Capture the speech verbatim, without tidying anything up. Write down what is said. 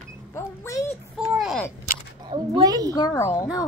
But wait for it. Wait. Girl. No.